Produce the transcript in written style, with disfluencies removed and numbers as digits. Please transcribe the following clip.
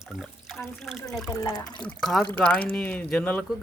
మంచిగా ఉంటుండే తెల్లగా. కాదు, గాయని జొన్నలకు.